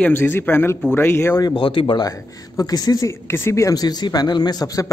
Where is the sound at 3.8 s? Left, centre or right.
Left.